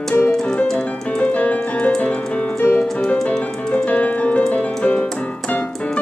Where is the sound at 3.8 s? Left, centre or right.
Left.